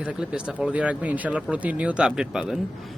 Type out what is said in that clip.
থাকলে পেজটা ফলো দিয়ে রাখবেন, ইনশাআল্লাহ প্রতিনিয়ত আপডেট পাবেন।